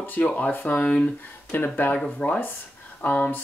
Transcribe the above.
To your iPhone in a bag of rice.